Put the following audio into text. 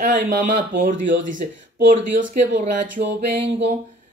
Ay, mamá, por Dios, dice, por Dios que borracho vengo.